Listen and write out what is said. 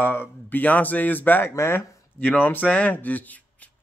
Beyonce is back, man. You know what I'm saying? Just